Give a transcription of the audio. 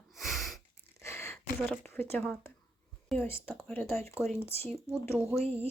Зараз буду витягати. І ось так виглядають корінці у другої. Їх.